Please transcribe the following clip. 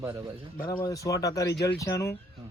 બરાબર છે. બરાબર, 100% રિઝલ્ટ છે આનું.